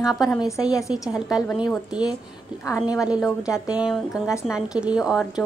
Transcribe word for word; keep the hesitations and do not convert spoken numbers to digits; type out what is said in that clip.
यहाँ पर हमेशा ही ऐसी चहल पहल बनी होती है, आने वाले लोग जाते हैं गंगा स्नान के लिए और जो।